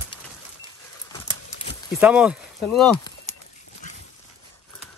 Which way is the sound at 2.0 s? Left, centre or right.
Centre.